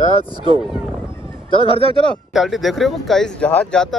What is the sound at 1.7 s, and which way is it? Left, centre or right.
Speech, centre.